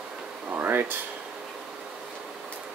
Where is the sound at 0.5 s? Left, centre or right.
Right.